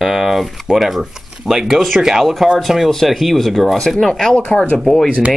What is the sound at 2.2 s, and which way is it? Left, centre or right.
Speech, centre.